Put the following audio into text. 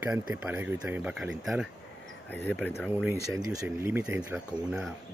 Parece que hoy también va a calentar. Ayer se presentaron unos incendios en límites entre la comuna.